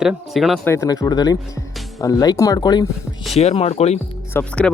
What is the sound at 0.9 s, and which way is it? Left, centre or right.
Speech, left.